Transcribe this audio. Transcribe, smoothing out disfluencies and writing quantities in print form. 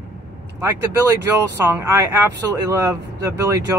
Like the Billy Joel song. I absolutely love the Billy Joel.